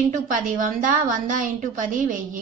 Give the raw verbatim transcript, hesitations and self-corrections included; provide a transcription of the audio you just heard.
Into పది వంద, వంద ఇంటూ పది వెయ్యి.